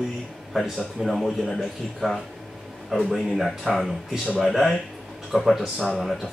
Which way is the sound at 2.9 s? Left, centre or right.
Centre.